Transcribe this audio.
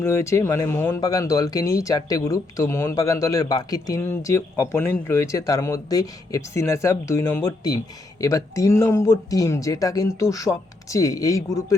রয়েছে, মানে মোহনবাগান দলকে নিয়েই চারটে গ্রুপ। তো মোহনবাগান দলের বাকি তিন যে অপোনেন্ট রয়েছে তার মধ্যে এফসি নাসাফ 2 নম্বর টিম। এবার 3 নম্বর টিম যেটা কিন্তু সবচেয়ে এই গ্রুপের।